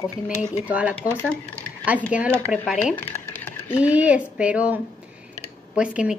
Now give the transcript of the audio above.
Coffee Mate y toda la cosa. Así que me lo preparé y espero pues que me